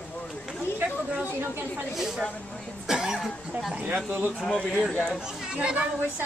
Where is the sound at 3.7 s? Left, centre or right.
Right.